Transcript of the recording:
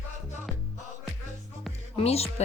Між.